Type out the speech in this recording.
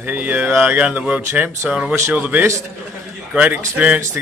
Here you are going to the World Champs, so I want to wish you all the best. Great experience to